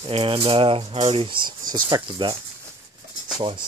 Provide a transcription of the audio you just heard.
And I already suspected that. So I